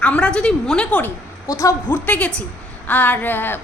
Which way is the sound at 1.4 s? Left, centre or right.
Left.